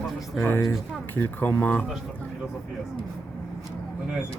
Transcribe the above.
kilkoma.